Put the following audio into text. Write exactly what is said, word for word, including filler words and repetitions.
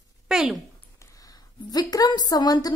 પહેલું, વિક્રમ સંવતનું.